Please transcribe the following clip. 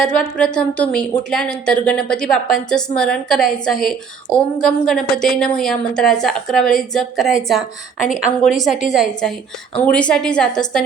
सर्वात प्रथम तुम्ही उठल्यानंतर गणपती बाप्पांचं स्मरण करायचं आहे. ओम गम गणपते नमः या मंत्राचा 11 वेळेस जप करायचा आणि आंघोळीसाठी जायचं आहे. आंघोळीसाठी जात असताना.